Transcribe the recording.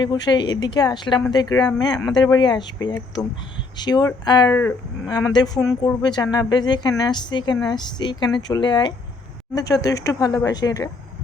গোসাই এদিকে আসলে আমাদের গ্রামে আমাদের বাড়ি আসবে একদম শিওর। আর আমাদের ফোন করবে, জানাবে যে এখানে আসছি, এখানে আসছি, এখানে চলে আয়। আমাদের যথেষ্ট ভালোবাসে এরা।